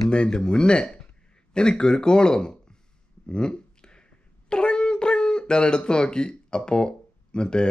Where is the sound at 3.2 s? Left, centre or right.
Left.